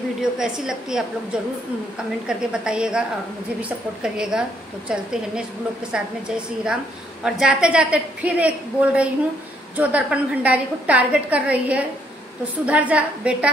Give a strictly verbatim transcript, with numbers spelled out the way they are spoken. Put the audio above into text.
Video कैसी लगती है आप लोग ज़रूर कमेंट करके बताइएगा और मुझे भी सपोर्ट करिएगा। तो चलते हैं नेक्स्ट ब्लॉग के साथ में। जय श्री राम। और जाते जाते फिर एक बोल रही हूँ, जो दर्पण भंडारी को टारगेट कर रही है तो सुधर जा बेटा।